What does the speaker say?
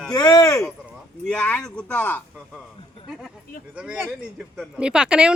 మీ ఆయన గుద్దాలా? నిజమే అని నేను చెప్తున్నా. నీ పక్కనే.